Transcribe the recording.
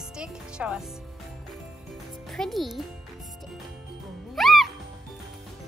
Stick, show us. It's pretty stick.